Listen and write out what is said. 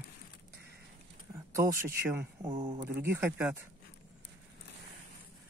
Толще, чем у других опят.